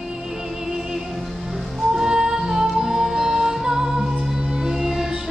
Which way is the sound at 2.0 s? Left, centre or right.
Centre.